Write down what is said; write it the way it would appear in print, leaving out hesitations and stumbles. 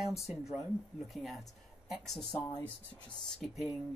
Down syndrome, looking at exercise such as skipping.